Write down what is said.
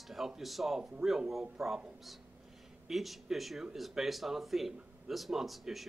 To help you solve real-world problems. Each issue is based on a theme. This month's issue